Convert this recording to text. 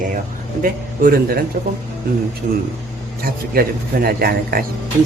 근데 어른들은 조금 좀 잡수기가 좀 불편하지 않을까 싶은.